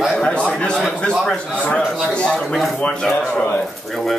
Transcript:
Actually, this present's for us, so we can watch it. No, real men.